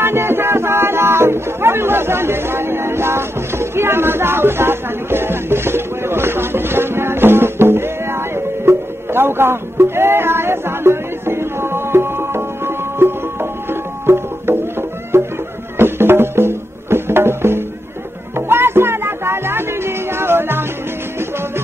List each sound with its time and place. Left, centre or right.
0.0 s music: right